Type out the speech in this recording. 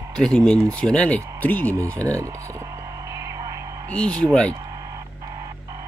Tres dimensionales, tridimensionales. Easy right.